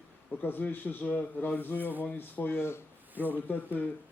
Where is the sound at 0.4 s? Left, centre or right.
Left.